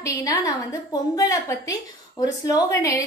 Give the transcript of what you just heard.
அப்படின்னா நான் வந்து பொங்கலை பத்தி ஒரு ஸ்லோகன்.